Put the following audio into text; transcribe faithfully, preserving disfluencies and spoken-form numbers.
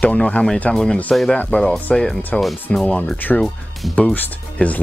Don't know how many times I'm gonna say that, but I'll say it until it's no longer true. Boost his